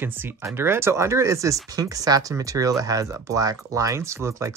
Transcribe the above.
Can see under it. So under it is this pink satin material that has black lines to look like